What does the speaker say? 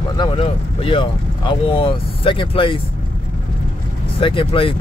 My number up. But yeah, I won second place. Second place.